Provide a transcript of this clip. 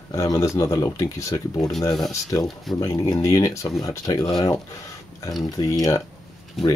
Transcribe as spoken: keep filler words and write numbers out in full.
Um, and there's another little dinky circuit board in there that's still remaining in the unit, so I haven't had to take that out. And the uh, rear